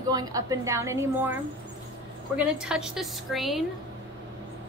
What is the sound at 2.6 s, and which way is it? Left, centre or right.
A woman's voice, centre.